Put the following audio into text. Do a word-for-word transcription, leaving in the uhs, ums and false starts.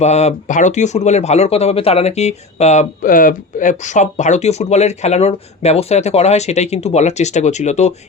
ভারতীয় ফুটবলের ভালোর কথা ভাবে, তারা নাকি সব ভারতীয় ফুটবলের খেলানোর ব্যবস্থা যাতে করা হয়, সেটাই কিন্তু বলার চেষ্টা করছিল। তো।